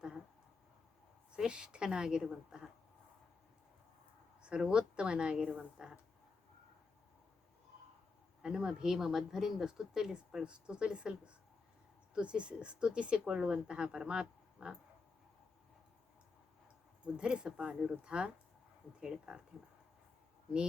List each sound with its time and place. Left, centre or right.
1.3 s speech: centre
2.5 s a sound: centre
4.4 s speech: centre
8.4 s speech: centre
12.1 s speech: right
17.2 s speech: centre